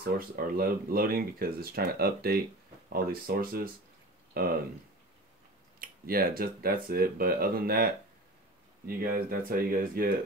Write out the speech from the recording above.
Sources are loading because it's trying to update all these sources. Yeah, just that's it. But other than that, you guys, that's how you guys get.